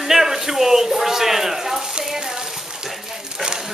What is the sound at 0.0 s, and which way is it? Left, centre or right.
Speech, centre.